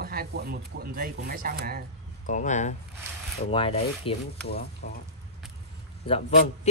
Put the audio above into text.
Hai cuộn, một cuộn dây của máy xăng à? Có mà. Ở ngoài đấy kiếm xuống có. Dạ vâng.